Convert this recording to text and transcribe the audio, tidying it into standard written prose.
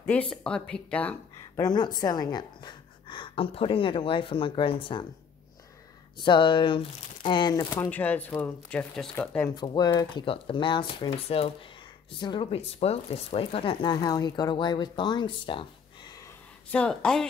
This I picked up, but I'm not selling it. I'm putting it away for my grandson. So, and the ponchos, well, Jeff just got them for work. He got the mouse for himself. It's a little bit spoilt this week. I don't know how he got away with buying stuff. So, as